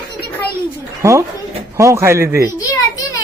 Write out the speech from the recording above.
ખાઈ લીધી. હું ખાઈ લીધી? બીજી હતી.